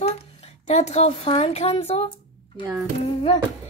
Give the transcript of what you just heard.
Da drauf fahren kann so. Ja.